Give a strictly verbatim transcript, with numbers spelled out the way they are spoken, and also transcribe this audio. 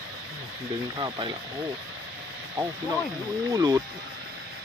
ดึงเข้าไปแล้วโอ้ เอาพี่น้องโอ้หลุด